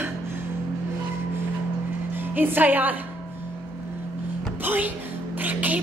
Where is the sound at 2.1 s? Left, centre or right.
Right.